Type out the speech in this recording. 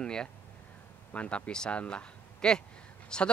Ya. Mantap pisan lah. Oke, satu.